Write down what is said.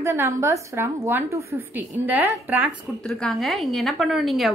The numbers from 1 to 50. இந்த tracks கொடுத்துருக்காங்க. இங்க என்ன பண்ணணும்? நீங்க?